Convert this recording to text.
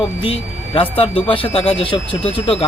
অবধি রাস্তার দুপাশে থাকা যেসব ছোট ছোট।